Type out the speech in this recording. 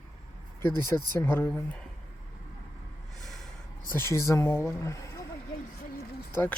57 гривень. За 6 замовлень. Так.